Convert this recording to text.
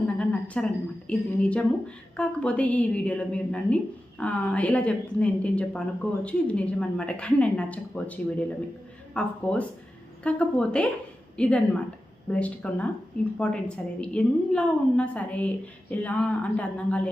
అందంగా నచ్చరనమాట. ఇది నిజము. కాకపోతే ఈ వీడియోలో మీరు నన్ను ఇలా చెప్తుంది ఏంటి అని చెప్పి అనుకోవచ్చు. ఇది నిజం అనమాట. కానీ నేను నచ్చకపోవచ్చు ఈ వీడియోలో మీకు, ఆఫ్ కోర్స్. కాకపోతే ఇదన్నమాట బ్రెస్ట్కి ఉన్న ఇంపార్టెన్స్ అనేది. ఎలా ఉన్నా సరే, ఎలా అంటే అందంగా.